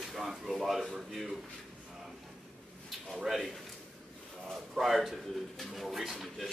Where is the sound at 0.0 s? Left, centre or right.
Centre.